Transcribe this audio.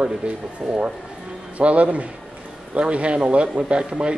The day before. So I let Larry handle it, went back to my